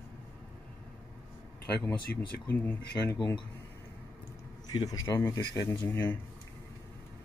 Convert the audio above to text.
3,7 Sekunden Beschleunigung. Viele Verstaumöglichkeiten sind hier.